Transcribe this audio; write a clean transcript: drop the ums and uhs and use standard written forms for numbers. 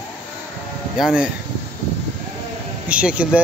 Yani bir şekilde.